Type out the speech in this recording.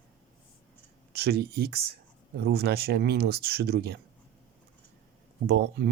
Czyli x równa się minus 3 drugie, bo